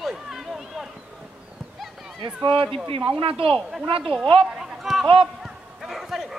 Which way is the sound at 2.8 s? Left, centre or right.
Centre.